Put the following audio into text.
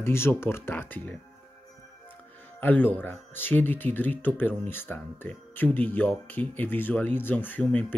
Paradiso portatile. Allora, siediti dritto per un istante, chiudi gli occhi e visualizza un fiume.